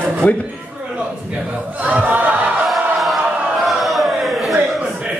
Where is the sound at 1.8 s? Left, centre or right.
Right.